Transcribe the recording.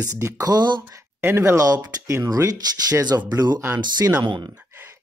Decor enveloped in rich shades of blue and cinnamon.